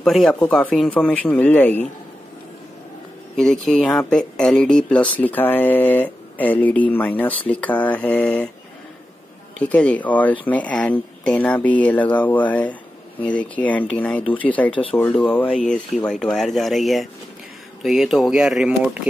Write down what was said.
पर ही आपको काफ़ी इन्फॉर्मेशन मिल जाएगी। ये देखिए यहाँ पे LED plus लिखा है, LED minus लिखा है, ठीक है जी। और इसमें एंटीना भी ये लगा हुआ है, ये देखिए एंटीना ये दूसरी साइड से सोल्ड हुआ हुआ है, ये इसकी वाइट वायर जा रही है। तो ये तो हो गया रिमोट के।